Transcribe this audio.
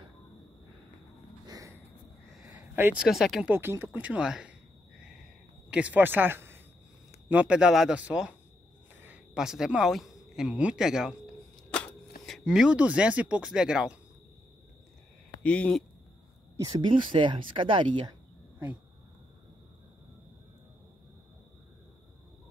Aí descansar aqui um pouquinho para continuar. Porque se forçar numa pedalada só, passa até mal, hein? É muito degrau. 1200 e poucos degrau. E subindo serra, escadaria. Aí.